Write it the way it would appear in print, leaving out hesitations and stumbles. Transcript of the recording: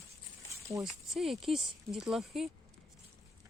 Ось, це якісь дітлахи.